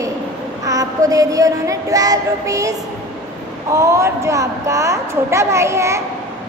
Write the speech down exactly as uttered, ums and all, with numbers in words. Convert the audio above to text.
आपको दे दिए उन्होंने ट्वेल्व रुपीज़ और जो आपका छोटा भाई है।